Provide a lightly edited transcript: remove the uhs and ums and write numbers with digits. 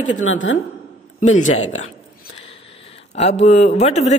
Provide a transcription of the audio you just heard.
कितना धन मिल जाएगा। अब वट वृक्ष।